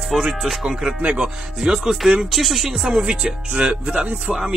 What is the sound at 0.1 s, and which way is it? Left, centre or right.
Speech, centre.